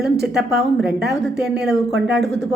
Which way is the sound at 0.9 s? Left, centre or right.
Right.